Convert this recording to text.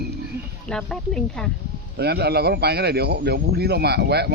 รอแป๊บหนึ่งค่ะ เพราะฉะนั้นเราก็ต้องไปก็ได้เดี๋ยวพรุ่งนี้เรามาแวะ